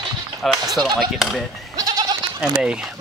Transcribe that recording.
I still don't like getting bit. And they